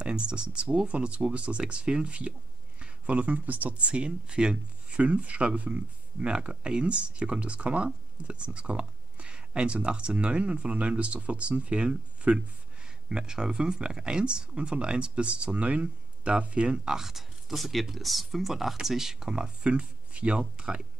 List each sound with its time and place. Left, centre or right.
0.0 s speech: right
3.7 s speech: right
16.9 s speech: centre